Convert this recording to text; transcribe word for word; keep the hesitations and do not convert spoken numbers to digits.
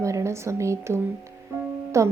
മരണസമയത്തും.